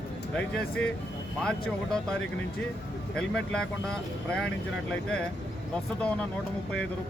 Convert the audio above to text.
దయచేసి మార్చి 1వ తారీఖు నుంచి హెల్మెట్ లేకుండా ప్రయాణించినట్లయితే ప్రస్తుతం ఉన్న 135 రూపాయలు.